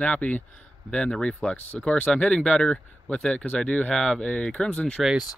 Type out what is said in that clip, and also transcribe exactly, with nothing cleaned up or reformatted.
Snappy than the Reflex. Of course, I'm hitting better with it because I do have a Crimson Trace.